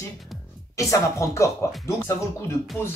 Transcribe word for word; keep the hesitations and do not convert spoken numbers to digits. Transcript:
Et ça va prendre corps, quoi. Donc ça vaut le coup de poser.